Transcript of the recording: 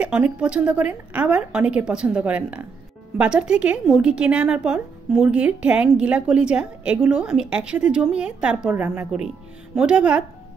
অনেক পছন্দ করেন, আবার অনেকে পছন্দ করেন না। বাজার থেকে মুরগি কিনে আনার পর মুরগির ঠ্যাং, গিলা, কলিজা এগুলো আমি একসাথে জমিয়ে তারপর রান্না করি। মোটা ভাত।